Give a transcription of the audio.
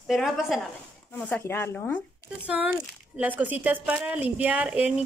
Pero no pasa nada. Vamos a girarlo. Estas son las cositas para limpiar el